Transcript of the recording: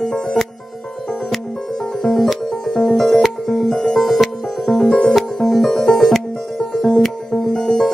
(no speech)